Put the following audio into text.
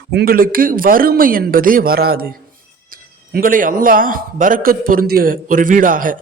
உங்களுக்கு வறுமை என்பதே வராது. உங்களை அல்லாஹ் பரக்கத் பொருந்திய ஒரு வீடாக.